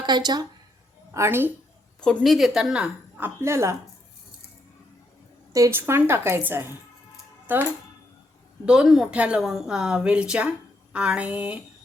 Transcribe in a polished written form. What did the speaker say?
टाकायच्या आणि फोडणी देताना आपल्याला तेजपान टाकायचं आहे. तर 2 मोठ्या लवंग वेलच्या आणि.